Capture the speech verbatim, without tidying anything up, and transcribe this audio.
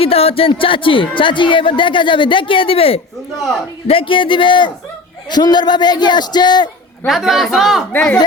হচ্ছেন চাচি। চাচি এবার দেখা যাবে, দেখিয়ে দিবে, দেখিয়ে দিবে, সুন্দরভাবে এগিয়ে আসছে।